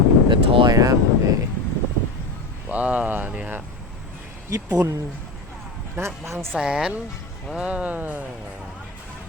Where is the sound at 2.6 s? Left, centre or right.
Centre.